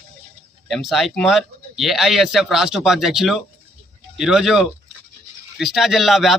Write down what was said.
ఎం Sai Kumar, AISF రాష్ట్ర ఉపాధ్యక్షులు. ఈరోజు కృష్ణా జిల్లా.